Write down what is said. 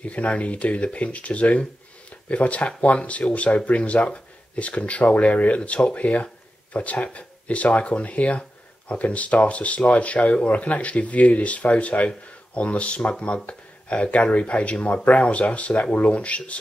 You can only do the pinch to zoom. But if I tap once, it also brings up this control area at the top here. If I tap this icon here, I can start a slideshow, or I can actually view this photo on the SmugMug gallery page in my browser, so that will launch